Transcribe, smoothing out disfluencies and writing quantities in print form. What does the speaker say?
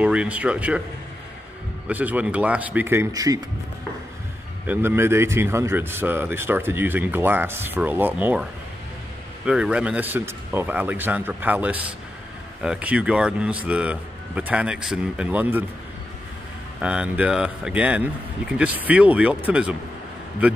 Victorian structure. This is when glass became cheap. In the mid-1800s, they started using glass for a lot more. Very reminiscent of Alexandra Palace, Kew Gardens, the Botanics in London. And again, you can just feel the optimism, the